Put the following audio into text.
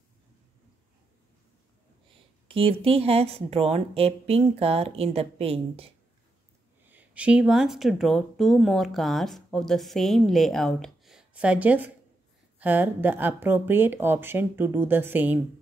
Keerti has drawn a pink car in the paint. She wants to draw two more cars of the same layout. Suggest her the appropriate option to do the same.